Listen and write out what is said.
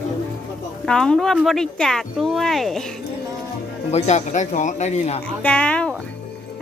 น้องร่วมบริจาคด้วย บริจาคก็ได้สองได้นี่นะ เจ้า